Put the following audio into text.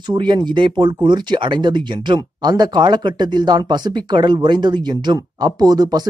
சூரியன் இதேபோல் குளிர்ச்சி அடைந்தது என்றும் அந்த காலகட்டத்தில்தான் பசிபிக் கடல் உறைந்தது என்றும் அப்போது.